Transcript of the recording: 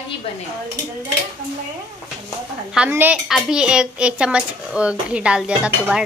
ही बने। और घी डल जाएगा, कम लगेगा, हलवा तो हलवा। हमने अभी एक चम्मच घी डाल दिया था, अब दोबारा।